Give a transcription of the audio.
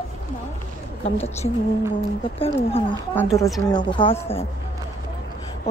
남자친구 빼빼로 하나 만들어주려고 사왔어요.